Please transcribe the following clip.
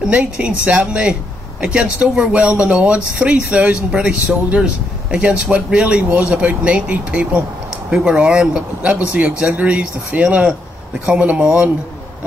In 1970, against overwhelming odds, 3,000 British soldiers against what really was about 90 people who were armed. That was the auxiliaries, the Fianna, the Cumann na mBan.